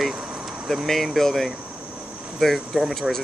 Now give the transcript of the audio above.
The main building, the dormitories.